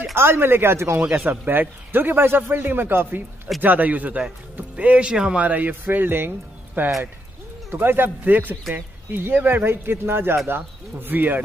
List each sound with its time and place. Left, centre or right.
0.1 s speech: right
1.3 s speech: right